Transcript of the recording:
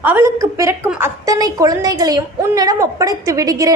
அவளுக்கு பிறக்கும் அத்தனை குழந்தைகளையும் உன்னிடம் ஒப்படைத்து விடுகிறேன்.